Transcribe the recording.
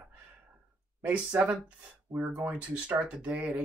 May 7th, we're going to start the day at